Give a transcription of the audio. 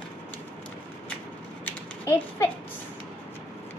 It fits.